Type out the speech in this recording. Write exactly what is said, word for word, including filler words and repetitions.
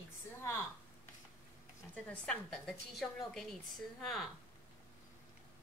你吃哈，把这个上等的鸡胸肉给你吃哈。